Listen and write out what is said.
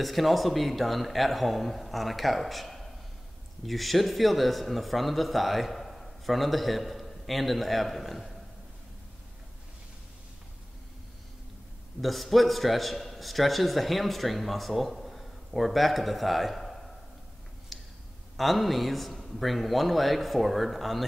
This can also be done at home on a couch. You should feel this in the front of the thigh, front of the hip, and in the abdomen. The split stretch stretches the hamstring muscle or back of the thigh. On the knees, bring one leg forward on the